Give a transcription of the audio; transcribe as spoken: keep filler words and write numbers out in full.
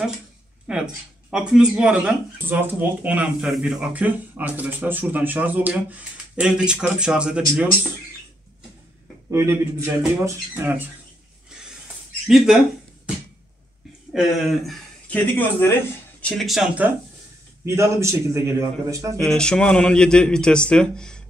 Evet. Akümüz bu arada otuz altı volt on amper bir akü arkadaşlar. Şuradan şarj oluyor. Evde çıkarıp şarj edebiliyoruz. Öyle bir güzelliği var. Evet. Bir de e, kedi gözleri çelik çanta vidalı bir şekilde geliyor arkadaşlar. E, Shimano'nun yedi vitesli.